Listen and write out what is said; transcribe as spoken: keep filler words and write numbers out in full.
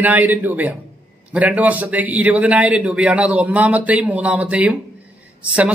പതിനായിരം രൂപയാണ്. അപ്പൊ രണ്ട് വർഷത്തേക്ക് ഇരുപതിനായിരം രൂപയാണ്. അത് ഒന്നാമത്തെയും മൂന്നാമത്തെയും. സെമസ്റ്റർ.